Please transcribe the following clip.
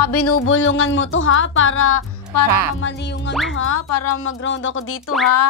Binubulungan mo to ha, para mamali yung ano ha, para mag-ground ako dito ha.